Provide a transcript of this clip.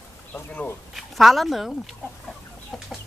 Vamos de novo. Fala não.